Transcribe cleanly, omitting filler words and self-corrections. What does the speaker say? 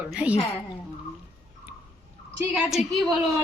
হ্যাঁ হ্যাঁ ঠিক আছে, কি বলবো।